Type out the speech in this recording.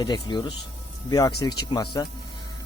Hedefliyoruz. Bir aksilik çıkmazsa.